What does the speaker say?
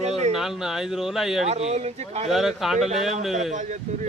4-5 రోజులు అయ్యాడికి ఇదివరకు కాంటలు ఏం లేవు.